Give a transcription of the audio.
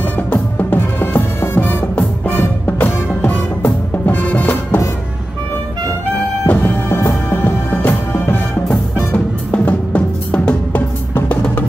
(no speech)